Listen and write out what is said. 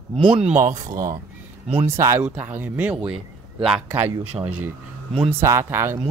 Moun Mafran, moun sa yo ta renmen wè lakay yo chanje. Moun sa ta.